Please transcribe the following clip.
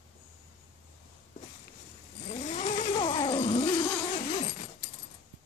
(no speech)